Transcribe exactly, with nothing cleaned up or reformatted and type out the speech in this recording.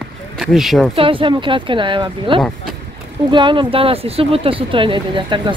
Više, evo. To je samo kratka najava bila. Da. Uglavnom, danas je subota, sutra je nedjelja, tako da.